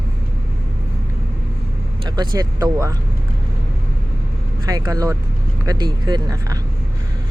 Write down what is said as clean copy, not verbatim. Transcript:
แล้วก็เช็ดตัว ไข้ก็ลดก็ดีขึ้นนะคะ